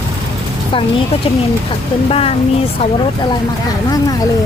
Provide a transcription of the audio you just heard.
ฝั่งนี้ก็จะมีผักพื้นบ้าน มีเสาวรสอะไรมาขายมากมายเลย